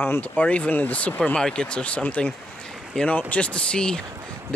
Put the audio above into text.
Or even in the supermarkets or something, you know, just to see.